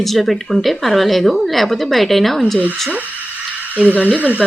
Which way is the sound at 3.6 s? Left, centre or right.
Right.